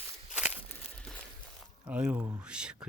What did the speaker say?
아유, 씨.